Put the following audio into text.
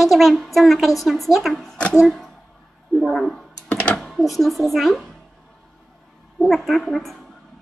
Подтягиваем темно-коричневым цветом им голову. Лишнее срезаем. И вот так вот.